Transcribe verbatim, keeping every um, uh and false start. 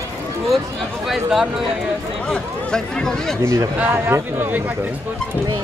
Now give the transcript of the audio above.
Goed, mijn papa is daar nog ergens, denk ik. Zijn terug al Ik denk niet dat Uh, ja, binnen een week mag ik terug sporten.